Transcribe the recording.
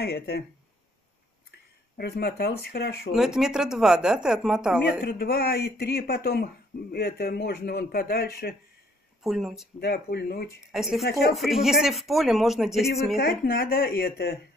Это размоталась хорошо. Ну, это метра два, да, ты отмотала? Метра два и три, потом это можно вон подальше. Пульнуть. Да, пульнуть. А если в поле можно 10 метров? Привыкать надо это.